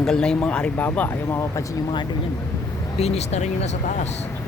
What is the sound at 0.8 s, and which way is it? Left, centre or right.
Speech, left.